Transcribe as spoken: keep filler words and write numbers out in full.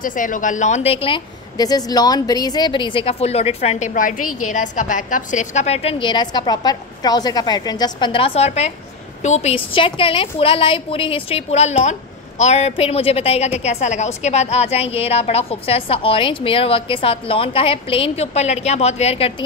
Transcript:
से सेल होगा। लॉन देख लें, this is lawn ब्रीजे, ब्रीजे का full loaded front embroidery. ये रहा इसका बैकअप स्लीव्स का पैटर्न, ये रहा इसका प्रॉपर ट्राउजर का पैटर्न। जस्ट पंद्रह सौ रुपये to piece. Check कर लें पूरा लाइव, पूरी हिस्ट्री, पूरा लॉन, और फिर मुझे बताइएगा कि कैसा लगा। उसके बाद आ जाएं, ये रहा बड़ा खूबसूरत सा orange mirror work के साथ लॉन का है। प्लेन के ऊपर लड़कियां बहुत वेयर करती हैं।